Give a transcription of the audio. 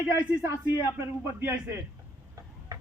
আইছি চাচি আপনার উপর দিয়ে আইছে।